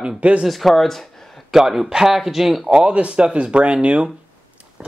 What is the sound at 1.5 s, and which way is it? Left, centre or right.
Speech, centre.